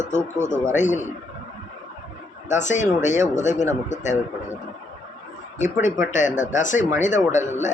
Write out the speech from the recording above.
தூக்குவது வரையில் தசையினுடைய உதவி நமக்கு தேவைப்படுகிறது. இப்படிப்பட்ட இந்த தசை மனித உடலில்.